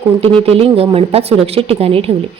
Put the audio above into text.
तिने ते लिंग मंडपात सुरक्षित ठिकाणी ठेवले.